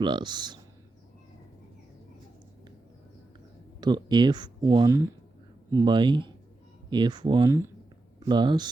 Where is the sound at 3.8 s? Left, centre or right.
Centre.